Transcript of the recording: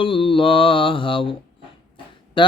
আল্লাহ।